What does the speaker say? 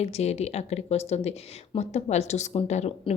JD అక్కడికి వస్తుంది. మొత్తం వాళ్ళు చూసుకుంటారు.